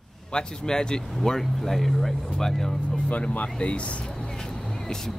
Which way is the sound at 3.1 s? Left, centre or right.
Left.